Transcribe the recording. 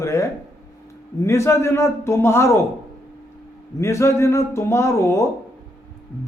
ಅಂದರೆ, ನಿಸದಿನ ತುಮಾರೋ, ನಿಸದಿನ ತುಮಾರೋ.